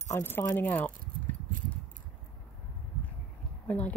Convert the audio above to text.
I'm signing out. When I